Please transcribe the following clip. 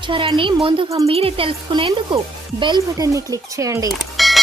సమాచారాన్ని ముందుగా మీరే తెలుసుకునేందుకు బెల్ బటన్ ని క్లిక్ చేయండి.